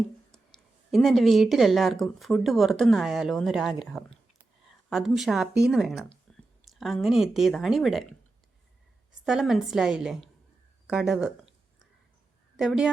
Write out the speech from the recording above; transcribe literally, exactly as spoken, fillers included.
ഇന്നെന്റെ വീട്ടിലെല്ലാവർക്കും ഫുഡ് പുറത്തുനിന്നായാലോ എന്നൊരാഗ്രഹം, അതും ഷാപ്പിന്ന് വേണം. അങ്ങനെ എത്തിയതാണിവിടെ. സ്ഥലം മനസ്സിലായില്ലേ? കടവ്. ഇതെവിടെയാ?